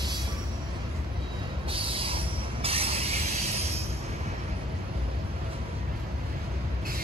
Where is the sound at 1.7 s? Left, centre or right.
Centre.